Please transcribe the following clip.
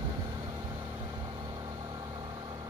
(no speech)